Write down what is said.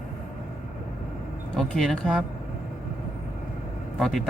โอเคนะครับ ฝากติดตาม